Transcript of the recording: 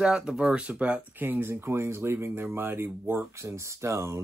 Out the verse about the kings and queens leaving their mighty works in stone.